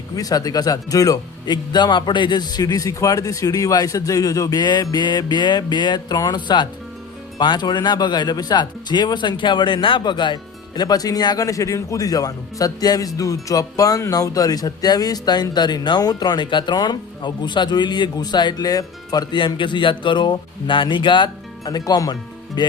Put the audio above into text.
21, 7 એકા 7. જોઈ લો, એકદમ આપણે જે સીડી શીખવાડતી, સીડી વાઇસ જ જઈ. જો, 2 2 2 2 3 7. 5 વડે ના ભગાય એટલે પછી 7. જે સંખ્યા વડે ના ભગાય એટલે પછી એની આગળની સીડી કૂદી જવાનું. 27 દુ 54, 9 તરી 27, 3 તરી 9, 3 એકા 3. હવે ગુસા જોઈ લઈએ. ગુસા એટલે ફરતી એમકેસી યાદ કરો, નાની ઘાત અને કોમન બે.